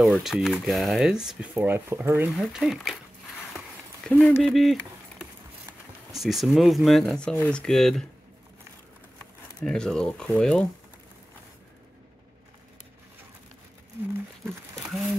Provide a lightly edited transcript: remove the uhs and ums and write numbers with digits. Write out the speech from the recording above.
Her to you guys before I put her in her tank. Come here, baby. See some movement. That's always good. There's a little coil. She's tiny.